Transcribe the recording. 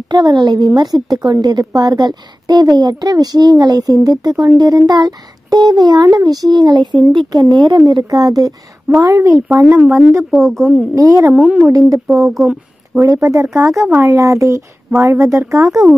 மற்றவர்களை விமர்சித்துக் கொண்டிருப்பார்கள். தேவையற்ற விஷயங்களை சிந்தித்து கொண்டிருந்தால் தேவையான விஷயங்களை சிந்திக்க நேரம் இருக்காது. வாழ்வில் பணம் வந்து போகும், நேரமும் முடிந்து போகும். உழைப்பதற்காக வாழாதே, வாழ்வதற்காக.